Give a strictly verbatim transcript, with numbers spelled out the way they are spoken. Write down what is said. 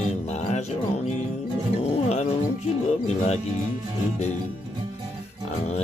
My eyes are on you. Oh, why don't you love me like you used to do? I